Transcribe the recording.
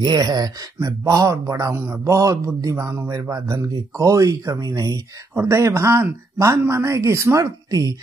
ये है, मैं बहुत बड़ा हूं, मैं बहुत बुद्धिमान हूं, मेरे पास धन की कोई कमी नहीं। और देहभान, भान माना है कि स्मृति।